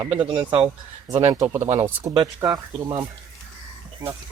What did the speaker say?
Będę donęcał zanętą podawaną z kubeczka, którą mam na.